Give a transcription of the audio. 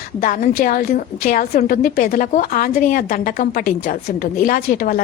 దానం చేయాల్సి ఉంటుంది. పేదలకు ఆంజనేయ దండకం పఠించాల్సి ఉంటుంది. ఇలా చేయటం వల్ల